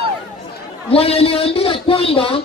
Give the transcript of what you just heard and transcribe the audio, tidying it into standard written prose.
Wananiambia kwamba.